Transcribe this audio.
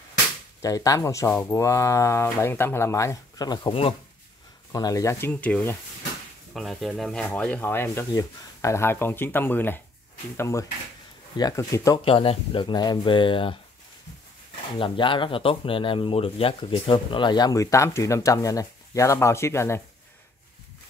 Chạy 8 con sò của 7 8 25 mã nha, rất là khủng luôn. Con này là giá 9 triệu nha. Con này thì anh em hay hỏi em rất nhiều. Hay là hai con 980 này, 980 giá cực kỳ tốt cho anh em. Đợt này em về em làm giá rất là tốt nên em mua được giá cực kỳ thơm, đó là giá 18 triệu 500 nha anh em. Giá đó bao ship cho anh em.